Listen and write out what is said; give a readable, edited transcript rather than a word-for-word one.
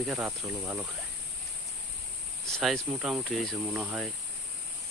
রাত্র হলো ভালো খায়। সাইজ মোটামুটি হয়েছে মনে হয়।